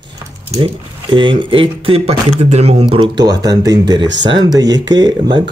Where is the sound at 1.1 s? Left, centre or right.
Centre.